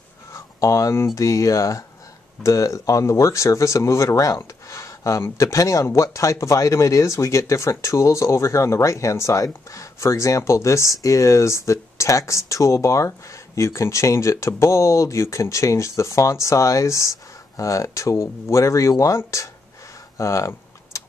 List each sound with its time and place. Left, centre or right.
0.3 s speech: left
20.2 s typing: left